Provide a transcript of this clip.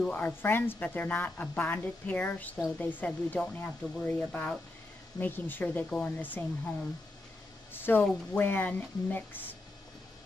Are friends, but they're not a bonded pair, so they said we don't have to worry about making sure they go in the same home. So when Mix